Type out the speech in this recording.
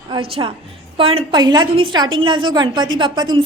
अच्छा, पण पहिला तुम्ही स्टार्टिंगला जो गणपती बाप्पा तुमचा.